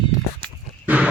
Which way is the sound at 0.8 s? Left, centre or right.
Right.